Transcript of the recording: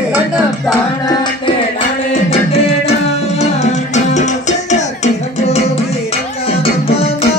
தன்னம் தானே நானே நன்னே நானா.